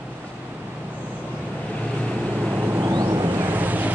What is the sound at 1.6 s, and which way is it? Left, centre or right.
Vehicle, centre.